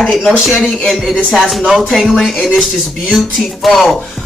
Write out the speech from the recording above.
I did no shedding and it just has no tangling and it's just beautiful.